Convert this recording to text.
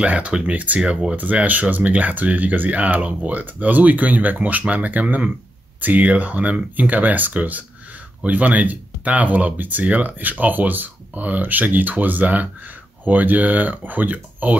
Lehet, hogy még cél volt. Az első az még lehet, hogy egy igazi álom volt. De az új könyvek most már nekem nem cél, hanem inkább eszköz, hogy van egy távolabbi cél, és ahhoz segít hozzá, hogy ahhoz.